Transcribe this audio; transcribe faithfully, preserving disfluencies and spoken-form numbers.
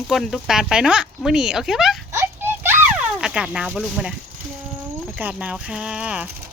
ก้นตุ๊กตาลไปเนาะมื้อนี้โอเคปะ โอเคค่ะ อากาศหนาวบ่ลูกมื้อน่ะ อากาศหนาวค่ะ